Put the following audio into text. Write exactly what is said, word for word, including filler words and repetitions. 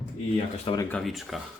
I jakaś tam rękawiczka.